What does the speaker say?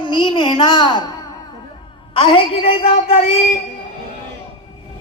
मी नेणार आहे की नाही जबाबदारी?